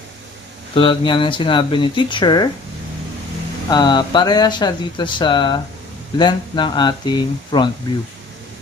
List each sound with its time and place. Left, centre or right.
0.7 s speech: left
3.7 s speech: centre